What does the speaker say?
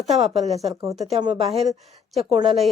वापरल्यासारखं होतं. त्यामुळे बाहेरच्या कोणालाही.